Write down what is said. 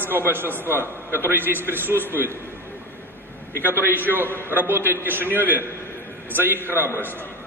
Большинства, которое здесь присутствует и которое еще работает в Кишиневе, за их храбрость.